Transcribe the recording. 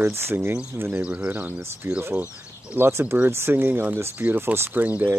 Birds singing in the neighborhood on this beautiful, lots of birds singing on this beautiful spring day.